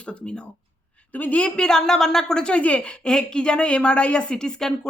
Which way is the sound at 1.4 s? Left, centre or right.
Left.